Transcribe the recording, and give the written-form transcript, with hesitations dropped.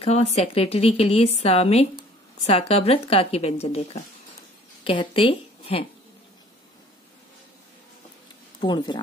और सेक्रेटरी के लिए सा में सा का व्रत का की व्यंजन रेखा कहते हैं। पूर्ण विराम।